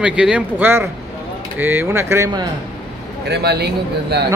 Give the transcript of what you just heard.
Me quería empujar una crema. Crema Lingo, que es la